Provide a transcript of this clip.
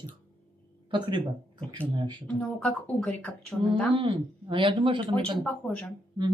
Как рыба копченая что-то. Ну, как угорь копченый, да? А я думаю, что это Очень похоже.